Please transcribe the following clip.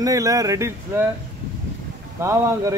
சென்னையில் ரெட்ஹில்ஸில் காவாங்கரை.